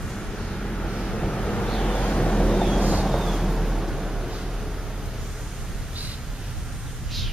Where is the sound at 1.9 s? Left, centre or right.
Left.